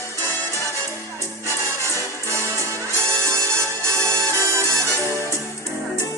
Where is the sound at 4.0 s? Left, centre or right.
Right.